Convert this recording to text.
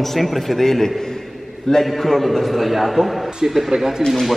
Sempre fedele leg curl da sdraiato. Siete pregati di non guardare.